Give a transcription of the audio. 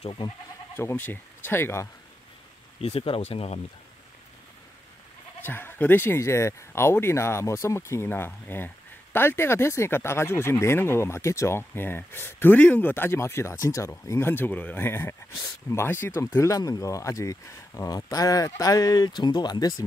조금씩 차이가 있을 거라고 생각합니다. 자, 그 대신 이제 아오리나 뭐 썸머킹이나, 예, 딸 때가 됐으니까 따가지고 지금 내는 거 맞겠죠. 예. 덜 익은 거 따지 맙시다. 진짜로 인간적으로요. 예. 맛이 좀 덜 났는 거 아직 딸 정도가 안 됐습니다.